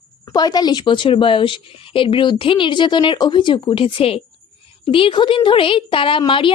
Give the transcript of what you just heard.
45 বছর বয়স, এর বিরুদ্ধে নির্যাতনের অভিযোগ উঠেছে। দীর্ঘদিন ধরেই তারা মারিয়া।